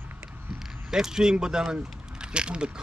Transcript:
백스윙보다는 조금 더.